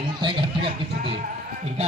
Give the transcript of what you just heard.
ఇంత గట్టిగా అనిపిస్తుంది. ఇంకా.